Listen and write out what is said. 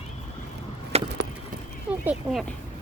Hindi nga.